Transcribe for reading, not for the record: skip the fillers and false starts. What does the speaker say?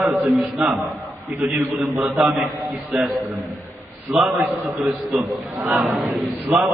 Між нами, і тоді ми будемо братами і сестрами. Слава Ісусу Христу! Слава!